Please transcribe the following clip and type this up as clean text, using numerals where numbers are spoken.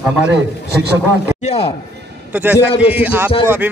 हमारे शिक्षकों। तो जैसा कि आपको अभी।